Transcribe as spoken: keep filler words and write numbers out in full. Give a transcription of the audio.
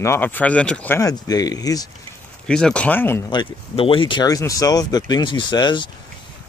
Not a presidential candidate. He's he's a clown. Like, the way he carries himself, the things he says.